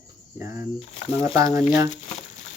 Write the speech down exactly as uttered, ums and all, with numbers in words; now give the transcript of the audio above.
Yan, mga tangan niya.